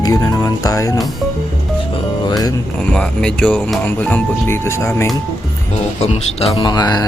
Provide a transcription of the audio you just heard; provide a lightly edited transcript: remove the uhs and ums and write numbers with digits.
Yun na naman tayo, no? So, ayun, medyo umaambon-ambon dito sa amin. So, kamusta ang mga